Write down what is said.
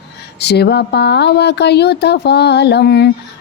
శివపావకయుతఫాలం.